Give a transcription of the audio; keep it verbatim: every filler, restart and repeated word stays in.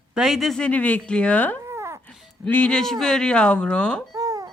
Dayı da seni bekliyor. İyileşiver yavrum.